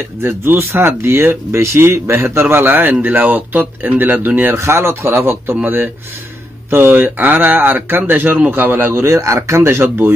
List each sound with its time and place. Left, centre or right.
0.2 s speech: right
9.0 s speech: right